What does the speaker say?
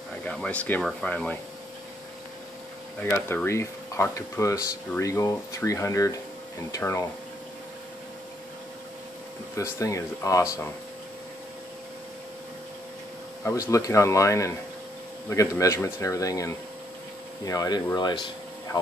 I got my skimmer finally. I got the Reef Octopus Regal 300 internal. This thing is awesome. I was looking online and looking at the measurements and everything, and you know, I didn't realize how